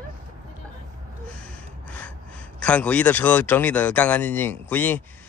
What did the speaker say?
看古一的车整理的干干净净，古一。